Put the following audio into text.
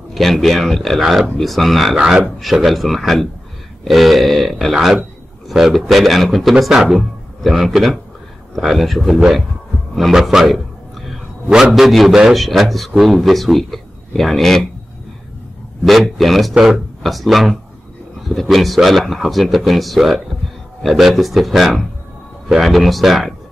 كان بيعمل ألعاب، بيصنع ألعاب، شغال في محل ألعاب، فبالتالي أنا كنت بساعده. تمام كده؟ تعال نشوف الباقي. Number 5، What did you dash at school this week؟ يعني إيه did يا مستر؟ أصلا في تكوين السؤال إحنا حافظين تكوين السؤال، أداة استفهام، فعل مساعد.